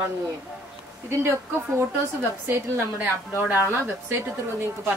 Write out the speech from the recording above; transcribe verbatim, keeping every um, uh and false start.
ഇതിന്റെ ഒക്കെ ഫോട്ടോസ് വെബ്സൈറ്റിൽ നമ്മുടെ അപ്ലോഡാണ്. വെബ്സൈറ്റ് ത്രൂ നിങ്ങൾക്ക്.